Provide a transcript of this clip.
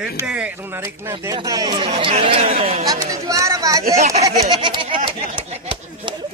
Dede, nu narikna Dede. Tapi itu juara, Pak Haji.